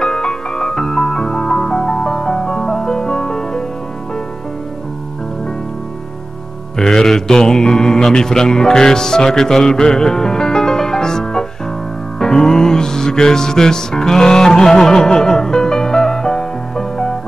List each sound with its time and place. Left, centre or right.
0.0 s music: left
6.8 s mantra: centre
7.2 s speech: centre
12.2 s music: left